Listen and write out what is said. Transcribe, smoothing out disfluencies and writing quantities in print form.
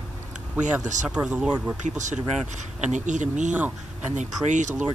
We have the Supper of the Lord, where people sit around and they eat a meal and they praise the Lord.